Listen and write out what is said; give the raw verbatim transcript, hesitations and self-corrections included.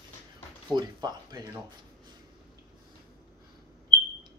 forty-five paying off.